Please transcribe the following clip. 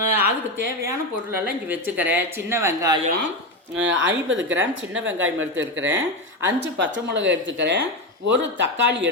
அதுக்கு தேவையான பொருளெல்லாம் இங்கே வச்சுக்கிறேன். சின்ன வெங்காயம் 50 கிராம் சின்ன வெங்காயம் எடுத்துருக்கிறேன். 5 பச்சை மிளகாய் எடுத்துக்கிறேன். ஒரு தக்காளி.